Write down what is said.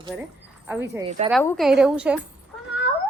ઘરે આવી જઈએ. તારે આવું કઈ રહેવું છે?